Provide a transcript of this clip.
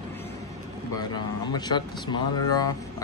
But I'm gonna shut this monitor off.